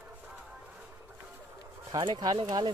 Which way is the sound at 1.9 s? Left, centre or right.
Right.